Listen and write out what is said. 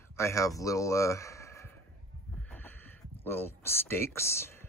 I have little stakes.